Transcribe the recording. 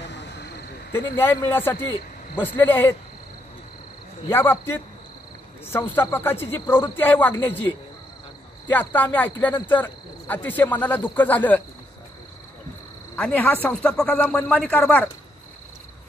त्यांनी न्याय मिळण्यासाठी बसलेले आहेत. या बाबतीत संस्थापकाची जी प्रवृत्ती आहे वागण्याची, ती आत्ता आम्ही ऐकल्यानंतर अतिशय मनाला दुःख झालं आणि हा संस्थापकाचा मनमानी कारभार.